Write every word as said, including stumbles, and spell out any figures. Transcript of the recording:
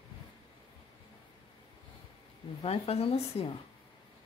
E vai fazendo assim, ó.